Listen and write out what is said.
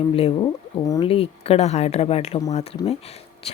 లేవు. ఓన్లీ ఇక్కడ హైదరాబాద్లో మాత్రమే.